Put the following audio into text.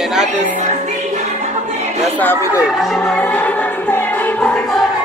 And that's how we do.